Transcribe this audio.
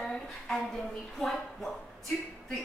And then we point 1, 2, 3.